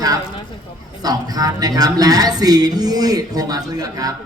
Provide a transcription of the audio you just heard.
ครับ สองท่านนะครับ และสีที่โทมัสเลือกครับ